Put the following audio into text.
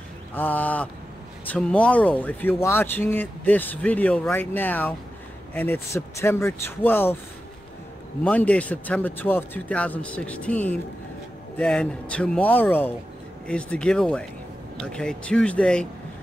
Tomorrow, if you're watching this video right now, and it's September 12th, Monday, September 12th, 2016, then tomorrow is the giveaway. Okay, Tuesday,